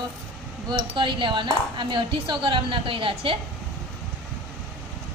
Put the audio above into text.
કરી લેવાના. આ મેં 250 ગ્રામના કર્યા છે.